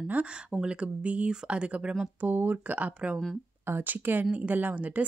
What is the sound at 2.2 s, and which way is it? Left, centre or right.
Speech, right.